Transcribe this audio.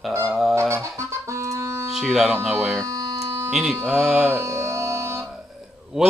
Shoot, I don't know where. Well,